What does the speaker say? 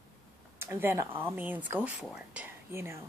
then all means go for it, you know.